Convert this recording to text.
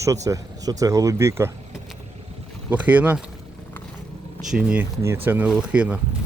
Що це? Що це, голубіка? Лохина? Чи ні? Ні, це не лохина.